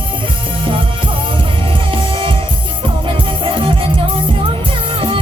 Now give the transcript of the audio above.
ก็คอมันแห้งที่คอมันแห้งเพราะเอาแต่นอนร้องไห้